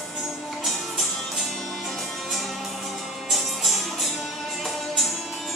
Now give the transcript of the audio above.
(no speech)